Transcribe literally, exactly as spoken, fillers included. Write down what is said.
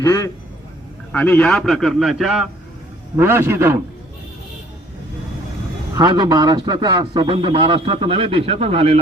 आणि या प्रकरणाच्या मुळाशी जाऊन हा जो महाराष्ट्राचा संबंध, महाराष्ट्राचा नव्हे, देशाचा झालेला.